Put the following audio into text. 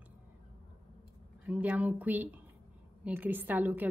Andiamo qui nel cristallo che